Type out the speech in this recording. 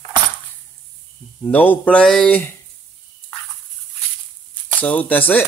No play. So that's it.